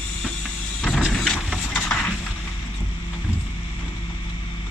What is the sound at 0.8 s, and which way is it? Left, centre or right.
Music, centre.